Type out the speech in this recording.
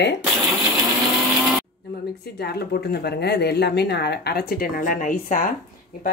நம்ம மிக்சி ஜாரில் போட்டிருந்த பாருங்கள், இது எல்லாமே நான் அரைச்சிட்டேன் நல்லா நைஸாக. இப்போ.